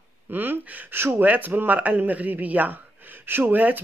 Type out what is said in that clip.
شوهات بالمرأة المغربية، شوهات.